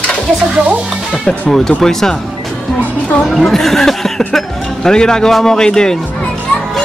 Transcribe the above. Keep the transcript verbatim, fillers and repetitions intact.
Just a joke? Oh, ito po isa. Ano ginagawa mo, Kaiden?